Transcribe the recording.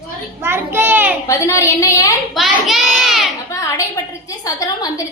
வர்க்க எண். 16 என்ன எண்? வர்க்க எண். அப்ப அடைபட்டுருச்சு, சதுரம் வந்துருச்சு.